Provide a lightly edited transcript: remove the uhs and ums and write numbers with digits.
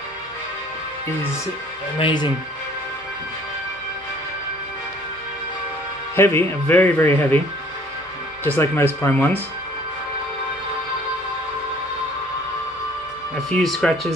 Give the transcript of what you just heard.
Is amazing. Heavy, very, very heavy, just like most Prime ones. A few scratches.